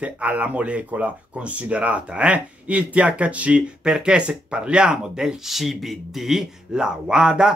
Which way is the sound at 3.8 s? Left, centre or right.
Centre.